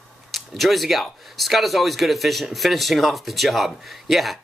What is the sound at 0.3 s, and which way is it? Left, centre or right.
Speech, centre.